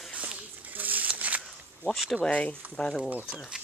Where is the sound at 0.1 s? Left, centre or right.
Right.